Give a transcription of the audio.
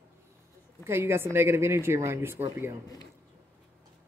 Okay, you got some negative energy around you, Scorpio.